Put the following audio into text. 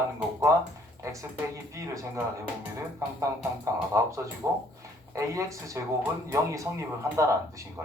것과 x 빼기 b를 생각을 해보면은 탕탕탕탕 다 없어지고 ax 제곱은 0이 성립을 한다라는 뜻인 거야.